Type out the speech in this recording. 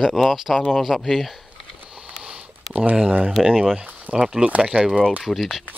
Is that the last time I was up here? I don't know, but anyway, I'll have to look back over old footage.